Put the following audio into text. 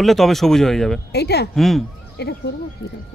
করলে তবে সবুজ হয়ে যাবে। এইটা? হুম। এটা করবো কি?